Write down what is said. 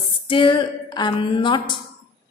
Still, I'm not.